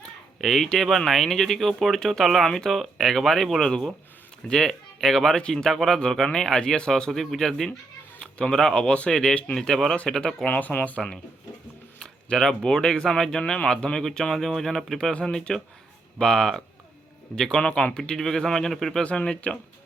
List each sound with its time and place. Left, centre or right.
0.4 s speech: centre
8.2 s cat: centre
8.7 s speech: centre
10.4 s speech: left
10.9 s speech: left
11.9 s speech: centre
19.0 s speech: centre